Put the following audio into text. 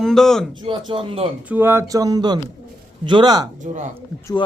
চন্দন, চুয়া চন্দন, চুয়া চন্দন জোড়া, জোড়া। চুয়া।